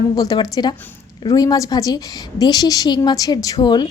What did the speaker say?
বলতে পারছি না, রুই মাছ ভাজি, দেশি শিং মাছের ঝোল।